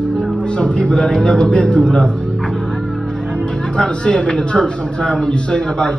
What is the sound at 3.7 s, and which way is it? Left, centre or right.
A man's voice, left.